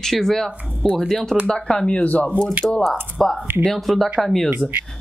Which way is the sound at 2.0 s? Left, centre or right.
Left.